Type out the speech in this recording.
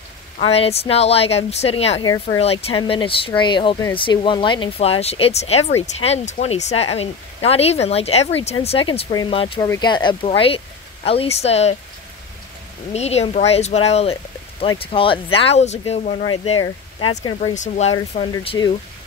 I mean, it's not like I'm sitting out here for like 10 minutes straight hoping to see one lightning flash. It's every 10, 20 seconds. I mean, not even, like every 10 seconds pretty much where we get a bright, at least a medium bright is what I would like to call it. That was a good one right there. That's going to bring some louder thunder too.